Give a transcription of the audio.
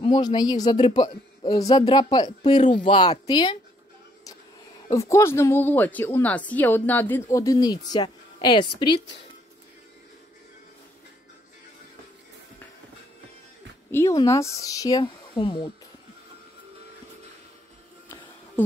Можна їх задрапирувати. В кожному лоті у нас є одна одиниця Еспріт. І у нас ще хомут.